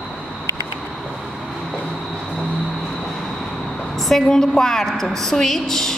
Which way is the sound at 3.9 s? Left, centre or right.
Centre.